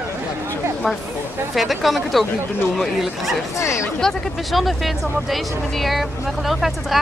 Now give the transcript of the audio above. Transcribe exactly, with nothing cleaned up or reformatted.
Maar verder kan ik het ook niet benoemen, eerlijk gezegd. Nee, omdat ik het bijzonder vind om op deze manier mijn geloof uit te dragen.